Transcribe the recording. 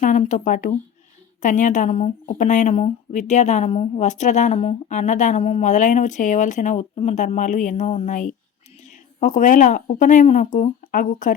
స్నానంతో పాటు కన్యాదానము, ఉపనయనము, విద్యాదానము, వస్త్రదానము, అన్నదానము మొదలైనవి చేయవలసిన ఉత్తమ ధర్మాలు ఎన్నో ఉన్నాయి. ఒకవేళ ఉపనయమునకు అగు.